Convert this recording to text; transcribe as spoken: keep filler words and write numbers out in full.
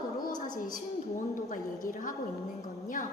사실 신도원도가 얘기를 하고 있는 건요.